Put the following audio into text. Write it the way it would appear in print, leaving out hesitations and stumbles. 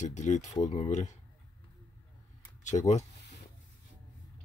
Delete full memory. Check what?